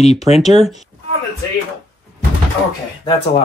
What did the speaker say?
printer. On the table. Okay, that's a lot.